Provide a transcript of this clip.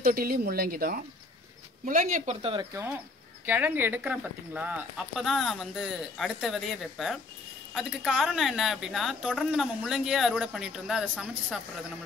தொட்டிலையும் முள்ளங்கி தான். முள்ளங்கியை பொறுத்த வரைக்கும் கிழங்கு எடுக்கிறேன் பார்த்தீங்களா, அப்போ தான் நான் வந்து அடுத்த விதையை வைப்பேன். அதுக்கு காரணம் என்ன அப்படின்னா, தொடர்ந்து நம்ம முள்ளங்கியே அறுவடை பண்ணிட்டு இருந்தால் அதை சமைச்சு சாப்பிட்றது. நம்ம.